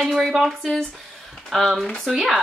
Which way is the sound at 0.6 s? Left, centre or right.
Centre.